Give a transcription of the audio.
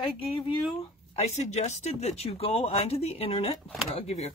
I gave you, I suggested that you go onto the internet. Here, I'll give you a